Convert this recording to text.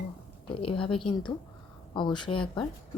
তো এভাবে কিন্তু অবশ্যই একবার।